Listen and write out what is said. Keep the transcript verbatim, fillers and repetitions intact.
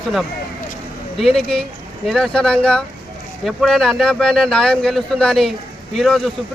దీనికి నిదర్శనంగా ఎప్పుడైనా అన్యాయపైన న్యాయం గెలుస్తుందని ఈరోజు సుప్రీం.